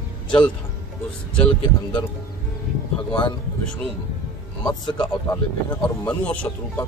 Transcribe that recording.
जल था, उस जल के अंदर भगवान विष्णु मत्स्य का अवतार लेते हैं और मनु और शतरूपा।